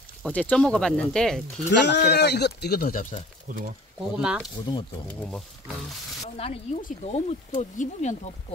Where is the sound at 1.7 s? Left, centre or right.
Left.